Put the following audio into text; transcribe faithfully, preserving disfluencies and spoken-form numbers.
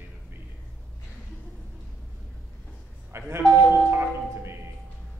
Of being. I could have people talking to me.